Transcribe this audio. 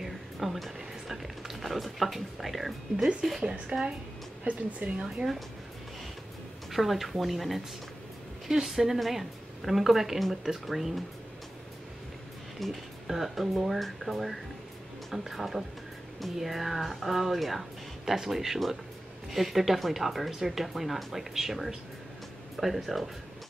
Oh my god, it is. Okay, I thought it was a fucking spider. This UPS guy has been sitting out here for like 20 minutes. He's just sitting in the van. But I'm gonna go back in with this green, the Allure color on top of, yeah, oh yeah, that's the way it should look. They're definitely toppers. They're definitely not like shimmers by themselves.